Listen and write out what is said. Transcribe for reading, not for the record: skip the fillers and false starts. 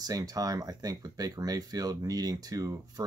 Same time, I think with Baker Mayfield needing to